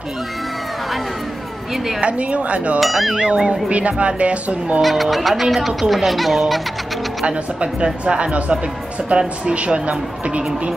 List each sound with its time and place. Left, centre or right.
2.0 s speech: right
2.8 s speech: centre
3.1 s speech: centre
3.6 s speech: right
4.8 s speech: centre
7.2 s speech: right